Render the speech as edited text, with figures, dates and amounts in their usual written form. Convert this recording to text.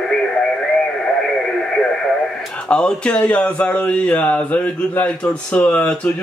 My name Valery, QSL. Okay, Valerie, very good night also to you.